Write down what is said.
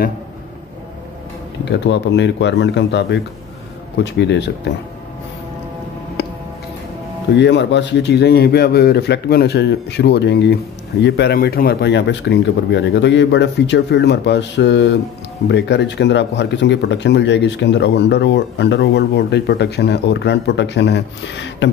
ठीक है, तो आप अपनी रिक्वायरमेंट के मुताबिक कुछ भी दे सकते हैं। तो ये हमारे पास ये चीज़ें यहीं पे अब रिफ्लेक्ट भी होना शुरू हो जाएंगी। ये पैरामीटर हमारे पास यहाँ पे स्क्रीन के ऊपर भी आ जाएगा। तो ये बड़ा फीचर फील्ड हमारे पास ब्रेकर है, इसके अंदर आपको हर किस्म की प्रोटेक्शन मिल जाएगी। इसके अंदर under over voltage protection है, over current protection है।